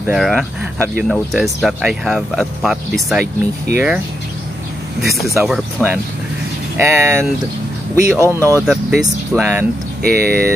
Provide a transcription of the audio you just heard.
Vera. Have you noticed that I have a pot beside me here? This is our plant. And we all know that this plant is